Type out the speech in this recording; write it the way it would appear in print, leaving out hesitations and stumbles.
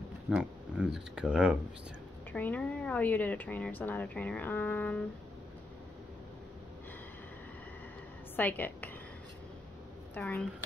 No, it's closed. Trainer? Oh, you did a trainer, so not a trainer. Psychic. Darn.